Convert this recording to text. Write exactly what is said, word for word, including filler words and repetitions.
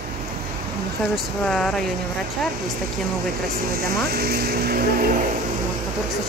Нахожусь в районе Врачар. Есть такие новые красивые дома, вот, которых